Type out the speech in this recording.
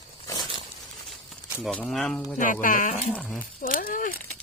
ดอกงามๆ ก็จะเอาไปหมด หน้าตา ว้า